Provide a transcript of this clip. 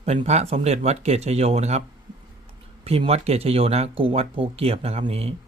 เป็นพระสมเด็จวัดเกศชโยนะครับ พิมพ์วัดเกศชโยนะกูวัดโพเกียบนะครับนี้